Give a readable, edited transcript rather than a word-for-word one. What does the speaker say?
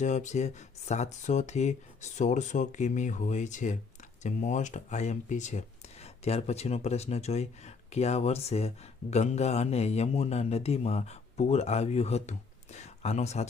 જવાબ છે 700થી 1600 કિમી હોય છે, જે મોસ્ટ આઈએમપી છે. ત્યાર પછીનો પ્રશ્ન જોઈ, કયા વર્ષે ગંગા અને યમુના નદીમાં પૂર આવ્યું હતું? આનો સાચો